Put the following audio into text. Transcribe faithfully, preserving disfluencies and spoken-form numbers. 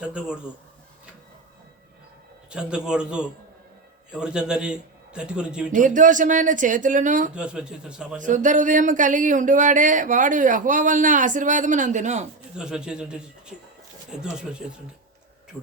చెందకూడదు, చెందకూడదు. ఎవరు చెందాలి? తండ్రి గురించి జీవించాలి. నిర్దోషమైన చేతులను నిర్దోషమైన చేతులు సామాన్యం. శుద్ధ హృదయము కలిగి ఉండువాడే వాడు యెహోవా వలన ఆశీర్వాదము నందును. నిర్దోషమైన చేతులు అంటే, నిర్దోషమైన చేతులు అంటే.